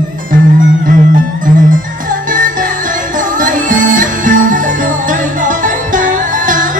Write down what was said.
Xin anh hãy coi em như người gọi ta.